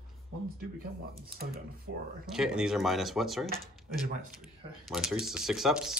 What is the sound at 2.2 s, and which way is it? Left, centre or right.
Speech, centre.